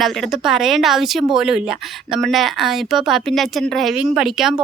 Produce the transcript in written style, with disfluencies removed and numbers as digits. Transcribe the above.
അവരുടെ അടുത്ത് പറയേണ്ട ആവശ്യം പോലും ഇല്ല. നമ്മുടെ ഇപ്പോൾ പാപ്പിന്റെ അച്ഛൻ ഡ്രൈവിങ് പഠിക്കാൻ.